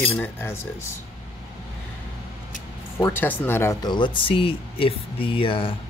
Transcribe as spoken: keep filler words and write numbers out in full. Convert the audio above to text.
Leaving it as is. Before testing that out though, let's see if the uh,